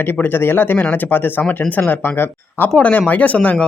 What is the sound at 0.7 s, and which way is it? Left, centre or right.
Speech, left.